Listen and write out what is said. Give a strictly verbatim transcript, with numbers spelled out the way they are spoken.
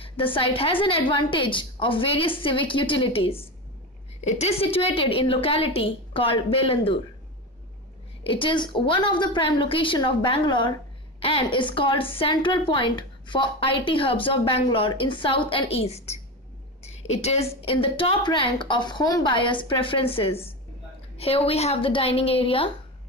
The site has an advantage of various civic utilities. It is situated in locality called Bellandur. It is one of the prime location of Bangalore and is called central point for I T hubs of Bangalore in south and east. It is in the top rank of home buyers' preferences. Here we have the dining area.